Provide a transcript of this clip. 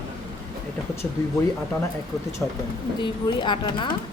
এটা হচ্ছে 2 ভরি 8 আনা 1 রতি 6 পয়েন্ট। 2 ভরি 8 আনা।